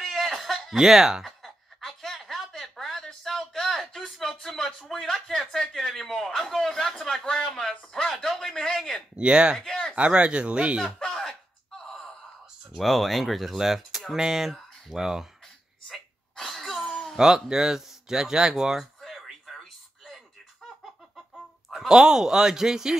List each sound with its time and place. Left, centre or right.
0.0 s chuckle: centre
0.7 s speech: centre
1.2 s chuckle: centre
4.4 s a sound: centre
5.5 s a man's voice: centre
9.1 s speech: right
9.6 s a sound: centre
9.9 s speech: right
11.8 s gasp: centre
12.8 s speech: centre
15.9 s sneeze: centre
17.2 s speech: centre
18.8 s a sound: centre
21.6 s speech: centre